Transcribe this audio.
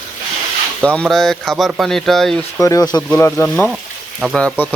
তো আমরা খাবার পানিটা ইউজ করি ওষুধগুলোর জন্য। আপনারা প্রথম।